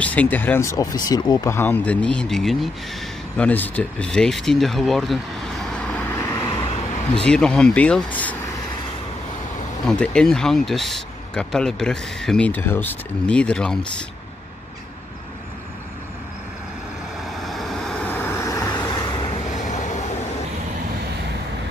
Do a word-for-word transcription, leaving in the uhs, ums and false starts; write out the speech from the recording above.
Ging de grens officieel opengaan de negende juni. Dan is het de vijftiende geworden. Dus hier nog een beeld aan de ingang, dus Kapellebrug, gemeente Hulst, Nederland.